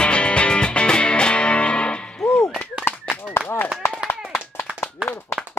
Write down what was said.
Woo! All right. Beautiful.